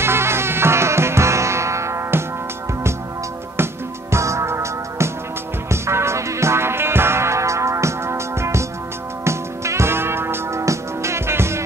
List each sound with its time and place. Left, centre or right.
0.0 s music: right
4.1 s music: right